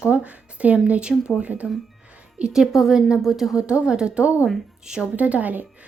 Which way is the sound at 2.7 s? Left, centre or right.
Centre.